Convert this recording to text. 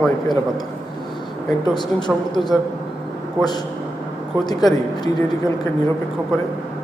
পেয়ারা পাতা। অ্যান্টিঅক্সিডেন্ট সমৃদ্ধ, যা কোষ ক্ষতিকারী ফ্রি রেডিক্যালকে নিরপেক্ষ করে।